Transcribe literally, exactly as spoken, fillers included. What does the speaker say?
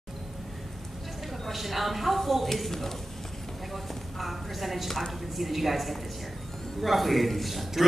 Just a quick question. Um, how full is the boat? Like what uh, percentage occupancy did you guys get this year? Roughly eighty percent.